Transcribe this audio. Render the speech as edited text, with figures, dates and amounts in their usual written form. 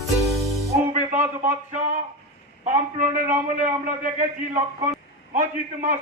বহু বেতাজ বাদশাহ বামফ্রন্টের আমলে আমরা দেখেছি লক্ষণ মজিদ।